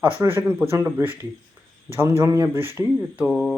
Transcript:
আসলে সেদিন প্রচণ্ড বৃষ্টি, ঝমঝমিয়ে বৃষ্টি। তো।